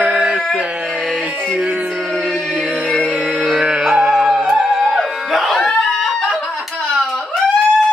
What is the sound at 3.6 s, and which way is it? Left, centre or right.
Music, centre.